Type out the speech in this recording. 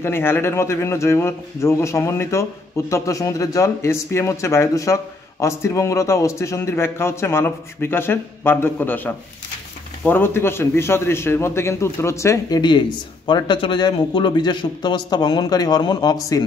বিজ্ঞানী হ্যালেডের মতে বিভিন্ন জৈব যৌগ সমন্বিত উত্তপ্ত সমুদ্রের জল। SPM হচ্ছে বায়ুদূষক। অস্থির ভঙ্গুরতা ও অস্থিসন্ধির ব্যাখ্যা হচ্ছে মানব বিকাশের বার্ধক্য দশা। পরবর্তী কোশ্চেন বিসদৃশ্য, এর মধ্যে কিন্তু উত্তর হচ্ছে ADH। পরেরটা চলে যায়, মুকুল ও বীজের সুপ্তাবস্থা ভঙ্গনকারী হরমোন অক্সিন।